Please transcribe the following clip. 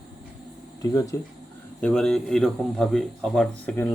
ঠিক আছে? এবারে এইরকমভাবে আবার সেকেন্ড।